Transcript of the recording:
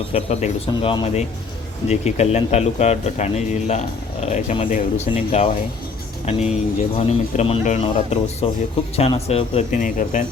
करतात हेडुसण गावामध्ये, जे की कल्याण तालुका, ठाणे जिल्हा याच्यामध्ये हेडुसन एक गाव आहे. आणि जय भवानी मित्रमंडळ नवरात्र उत्सव हे खूप छान असं पद्धतीने करतात.